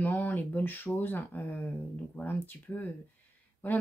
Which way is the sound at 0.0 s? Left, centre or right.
Left.